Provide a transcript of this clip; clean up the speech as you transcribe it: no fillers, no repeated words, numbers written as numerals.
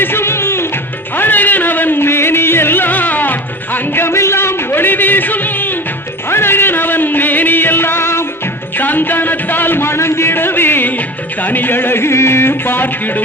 வீசும் அழகனவன் மேனியெல்லாம், அங்கமெல்லாம் ஒளி வீசும் அழகனவன் மேனியெல்லாம், சந்தனத்தால் மணந்திடவே தனியழகு பார்த்திடும்.